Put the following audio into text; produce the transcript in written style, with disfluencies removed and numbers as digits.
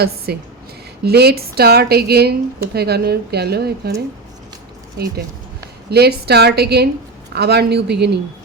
আসছে। Let start again, কোথায় কেন গেল এখানে? এইটা, let start again, আবার নিউ বিগিনিং।